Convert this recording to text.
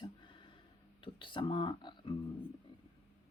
Тут сама.